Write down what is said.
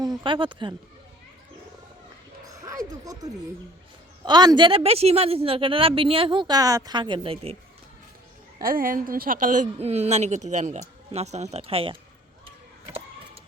কয় পথ খান? খাই তো কত নিয়ে। অন যেটা বেশি ইমার্জেন্সি দরকার, রাব্বি নিয়ে হোক আর থাকেন রাইতে। আর হ্যাঁ, তুমি সকালে নানি করতে যান গা, নাস্তা নাস্তা খাইয়া।